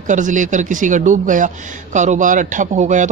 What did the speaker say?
कर्ज लेकर किसी का डूब गया, कारोबार ठप हो गया।